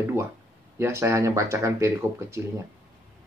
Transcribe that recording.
2. Ya, saya hanya bacakan perikop kecilnya.